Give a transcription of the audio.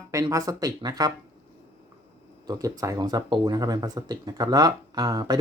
เป็นพลาสติกนะครับ ตัวเก็บสายของ spool นะครับเป็นพลาสติกนะครับ แล้วไป